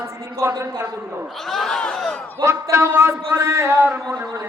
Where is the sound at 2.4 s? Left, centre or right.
Right.